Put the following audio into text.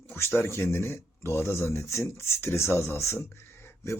Kuşlar kendini doğada zannetsin, stresi azalsın ve